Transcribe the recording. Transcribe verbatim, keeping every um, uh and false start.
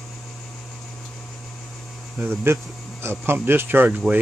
The bit, uh, pump discharge wave.